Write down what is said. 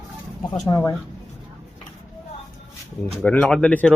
Baklas mo na wire. Ganun lang kadali si.